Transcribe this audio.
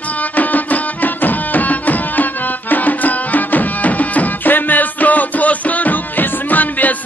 Kemesro posoruk isman.